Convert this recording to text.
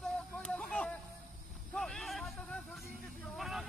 ここ。そう、それでいいんですよ。